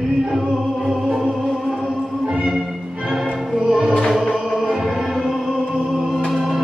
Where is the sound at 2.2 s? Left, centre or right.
Right.